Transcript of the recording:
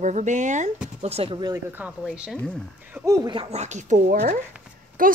River Band. Looks like a really good compilation. Yeah. Ooh, we got Rocky 4. Go.